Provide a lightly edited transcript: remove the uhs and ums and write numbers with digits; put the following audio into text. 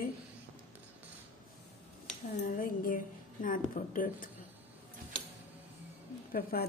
அதனால் இங்கே நாட் போட்டு எடுத்துக்கணும். இப்போ.